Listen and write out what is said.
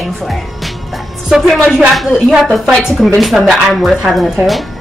For it. So pretty much you have to fight to convince them that I'm worth having a title.